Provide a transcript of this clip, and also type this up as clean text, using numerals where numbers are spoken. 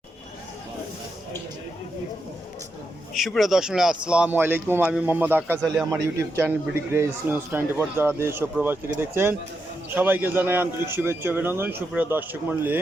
সুপ্রিয় দর্শক, আসসালামু আলাইকুম। আমি মোহাম্মদ আক্কাস আলী, আমার YouTube channel BD Grace News 24 যারা দেশ ও প্রবাস থেকে দেখছেন সবাইকে জানাই আন্তরিক শুভেচ্ছা অভিনন্দন। সুপ্রিয় দর্শক মণ্ডলী,